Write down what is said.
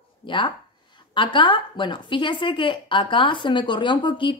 ¿Ya? Acá, bueno, fíjense que acá se me corrió un poquito.